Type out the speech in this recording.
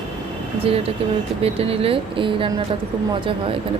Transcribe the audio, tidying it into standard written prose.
জিরেটাকে এভাবে একটু বেটে নিলে এই রান্নাটাতে খুব মজা হয়। এখানে।